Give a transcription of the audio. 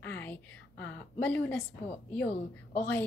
Ay malunas po yung o kaya.